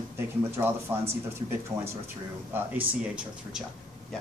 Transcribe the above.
They can withdraw the funds either through Bitcoins or through ACH or through check.